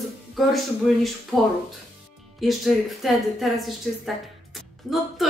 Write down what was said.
Gorszy ból niż poród. Jeszcze wtedy, teraz jeszcze jest tak, no to